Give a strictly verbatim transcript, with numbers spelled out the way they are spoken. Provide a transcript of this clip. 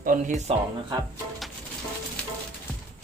ต้นที่สองนะครับ